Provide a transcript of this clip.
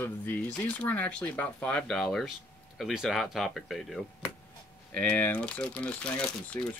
Of these. These run actually about $5, at least at Hot Topic they do. And let's open this thing up and see what's